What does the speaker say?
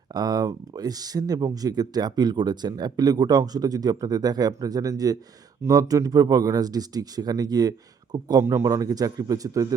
এসছেন এবং সেক্ষেত্রে অ্যাপিল করেছেন। অ্যাপিলের গোটা অংশটা যদি আপনাদের দেখায়, আপনারা জানেন যে নর্থ 24 পরগনাস ডিস্ট্রিক্ট, সেখানে গিয়ে খুব কম নম্বর অনেকে চাকরি পেয়েছে। তো এদের